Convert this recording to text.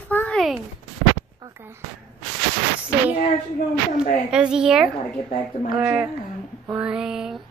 Fine. Okay. See. Yeah, she gonna come back. Is he here? I gotta get back to my job. One.